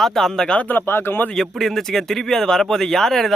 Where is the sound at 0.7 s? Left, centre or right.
Left.